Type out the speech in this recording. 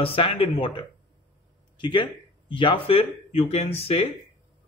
Sand in water, ठीक है, या फिर you can say.